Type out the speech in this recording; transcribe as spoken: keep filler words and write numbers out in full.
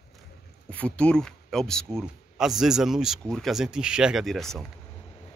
O futuro é obscuro. Às vezes é no escuro que a gente enxerga a direção.